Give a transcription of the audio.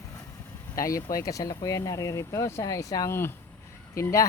Tayo po ay kasalukuyan naririto sa isang tindahan.